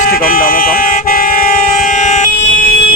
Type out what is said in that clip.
কম, দামও কম।